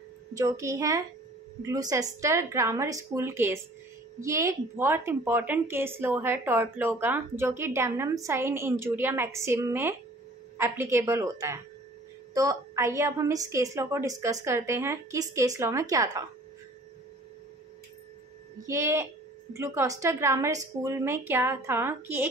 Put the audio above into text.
जो कि है ग्लूसेस्टर grammar school case. ये एक बहुत important case law है टॉर्ट लॉ का, जो कि डैमनम साइन इंजूरिया मैक्सिम में एप्लीकेबल होता है। तो आइए अब हम इस केस लॉ को डिस्कस करते हैं कि इस केस लॉ में क्या था। ये ग्लूकोस्टर ग्रामर स्कूल में क्या था कि एक